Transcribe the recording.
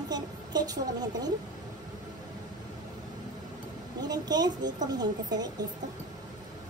Qué chulo, mi gente, miren. Miren qué rico, mi gente, se ve esto.